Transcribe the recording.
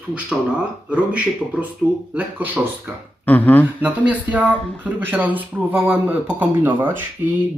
Tłuszczona, robi się po prostu lekko szorstka. Natomiast ja któregoś razu spróbowałem pokombinować i